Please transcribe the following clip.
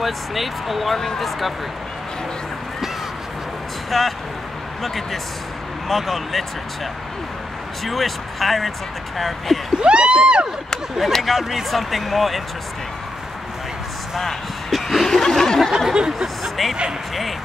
Was Snape's alarming discovery. Look at this Muggle literature. Jewish Pirates of the Caribbean. I think I'll read something more interesting. Like Slash. Snape and James.